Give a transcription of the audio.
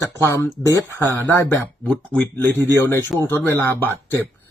จากความเดดหาได้แบบหวุดหวิดเลยทีเดียวในช่วงทดเวลาบาดเจ็บ